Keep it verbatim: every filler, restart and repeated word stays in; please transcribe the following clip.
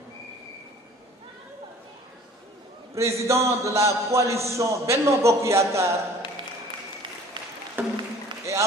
Président de la coalition Benno Bokk Yakaar.